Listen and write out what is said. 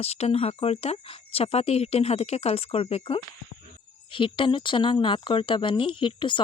ಅಷ್ಟನ್ನು ಹಾಕ್ಕೊಳ್ತಾ ಚಪಾತಿ ಹಿಟ್ಟಿನ ಹದಕ್ಕೆ ಕಲಿಸ್ಕೊಳ್ಬೇಕು. ಹಿಟ್ಟನ್ನು ಚೆನ್ನಾಗಿ ನಾದ್ಕೊಳ್ತಾ ಬನ್ನಿ. ಹಿಟ್ಟು.